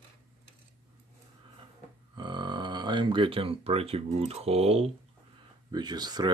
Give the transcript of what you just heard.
I am getting pretty good hole, which is